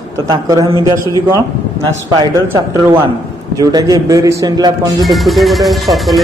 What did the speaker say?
ତ ତାଙ୍କର ସେମିତି ଆସୁଛି କ'ଣ ନା ସ୍ପାଇଡର ଚାପ୍ଟର 1, ଯୋଉଟାକି ଏବେ ରିସେଣ୍ଟଲି ଆପଣ ଯୋଉ ଦେଖୁଥିବେ ଗୋଟେ ସର୍କଲ।